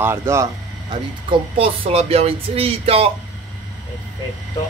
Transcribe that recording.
Guarda, il composto l'abbiamo inserito. Perfetto.